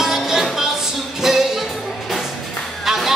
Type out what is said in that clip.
Packing my suitcase. I got.